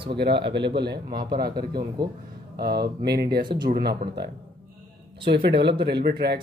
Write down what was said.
वगैरह अवेलेबल हैं, वहाँ पर आकर के उनको मेन इंडिया से जुड़ना पड़ता है। So if you develop the railway tracks.